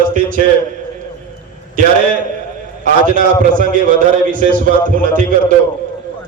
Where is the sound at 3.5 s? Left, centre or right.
Right.